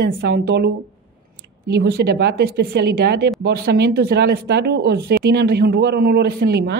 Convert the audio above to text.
Estensaun tolu. Liuhusi debate espesialidade ba Orsamentu Jerál Estadu, OJE, tinan 2025,